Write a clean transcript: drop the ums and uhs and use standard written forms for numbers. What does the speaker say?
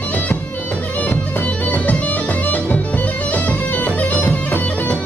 (no speech)